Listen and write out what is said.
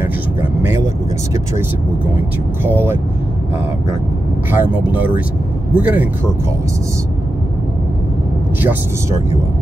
Managers. We're going to mail it. We're going to skip trace it. We're going to call it. We're going to hire mobile notaries. We're going to incur costs just to start you up.